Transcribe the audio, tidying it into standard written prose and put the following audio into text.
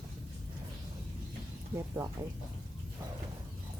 เรียบร้อย